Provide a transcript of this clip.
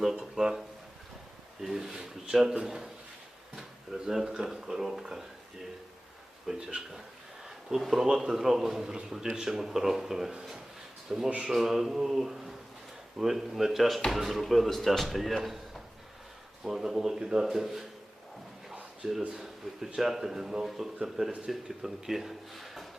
Котла і выключатель, розетка, коробка і витяжка. Тут проводка зроблена з розподільчими коробками, тому що, ну, ви натяжку вже зробили, стяжка є. Можна було кидати через выключатель, але тут перестінки тонкі.